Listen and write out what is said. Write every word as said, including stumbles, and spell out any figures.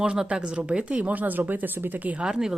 Можна так зробити, і можна зробити собі такий гарний.